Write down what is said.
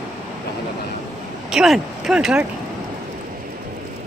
Come on, come on, Clark.